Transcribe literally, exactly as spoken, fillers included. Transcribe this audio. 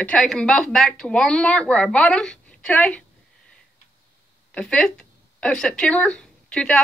I take them both back to Walmart where I bought them today, the fifth of September, two thousand.